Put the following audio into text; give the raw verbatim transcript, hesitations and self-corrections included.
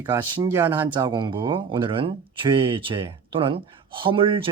신기한 한자 공부, 오늘은 죄, 죄 또는 허물죄.